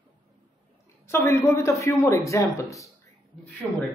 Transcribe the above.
So we'll go with a few more examples.